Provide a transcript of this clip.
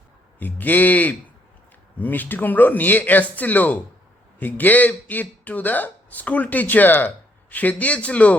He gave, মিষ্টি কুমড়ো নিয়ে এসছিল। He gave it to the school teacher. সে দিয়েছিল।